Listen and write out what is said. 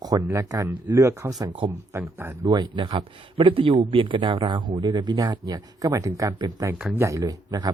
คนและการเลือกเข้าสังคมต่างๆด้วยนะครับมฤตยูเบียนกระดาวราหูในเรือนวินาศเนี่ยก็หมายถึงการเปลี่ยนแปลงครั้งใหญ่เลยนะครับ